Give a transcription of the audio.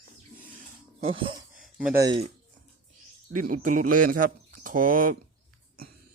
โอ้ ไม่ได้ ดิ้นอุตลุดเลยนะครับ ขอ